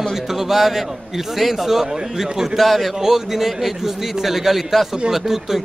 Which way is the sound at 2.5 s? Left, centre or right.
Centre.